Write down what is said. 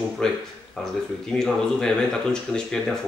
Un proiect al județului Timiș, l-am văzut vehement atunci când își pierdea.